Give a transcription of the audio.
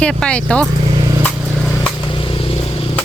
Kiag pais tod.